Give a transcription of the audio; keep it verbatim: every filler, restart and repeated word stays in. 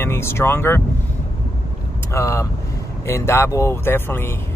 Any stronger, um, and that will definitely.